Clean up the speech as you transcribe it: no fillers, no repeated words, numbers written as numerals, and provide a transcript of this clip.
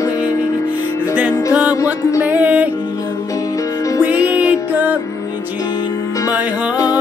Way. Then come what may, I lead with courage in my heart.